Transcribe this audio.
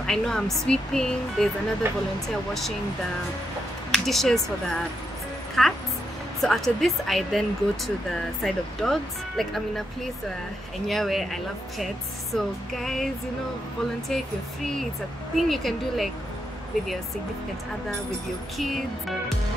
I know I'm sweeping. There's another volunteer washing the dishes for the cats. So after this, I then go to the side of dogs. Like, I'm in a place where enyewe, I love pets. So guys, you know, volunteer if you're free. It's a thing you can do like with your significant other, with your kids.